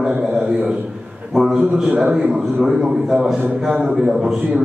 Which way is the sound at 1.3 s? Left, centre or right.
Centre.